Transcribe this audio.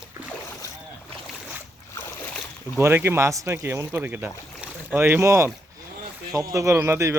ঘরে কি মাছ নাকি এমন করে কেটা? ও ইমন, শব্দ করো না। দিই।